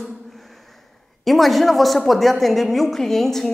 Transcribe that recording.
Imagina você poder atender 1.000 clientes em